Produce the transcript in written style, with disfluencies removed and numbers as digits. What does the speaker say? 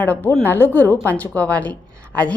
డబ్బు నలుగురు పంచుకోవాలి. అదే.